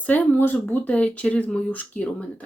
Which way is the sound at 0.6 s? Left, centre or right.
Left.